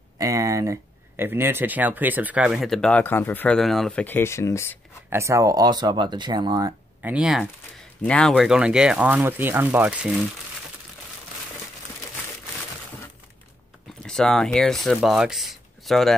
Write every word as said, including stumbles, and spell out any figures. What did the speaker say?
And if you're new to the channel, please subscribe and hit the bell icon for further notifications, as I will also help out the channel. And yeah, now we're gonna get on with the unboxing. So here's the box. Throw that.